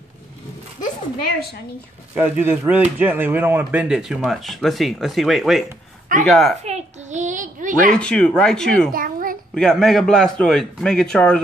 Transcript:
This is very shiny. Got to do this really gently. We don't want to bend it too much. Let's see. Let's see. Wait, wait. We got Raichu. Raichu. We got Mega Blastoise, Mega Charizard.